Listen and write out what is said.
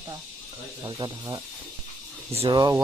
Target ha 01.